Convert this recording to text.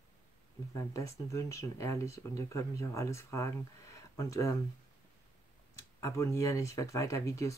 Mit meinen besten Wünschen, ehrlich. Und ihr könnt mich auch alles fragen und abonnieren. Ich werde weiter Videos